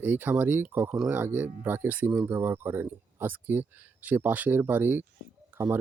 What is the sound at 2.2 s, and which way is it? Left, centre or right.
Speech, right.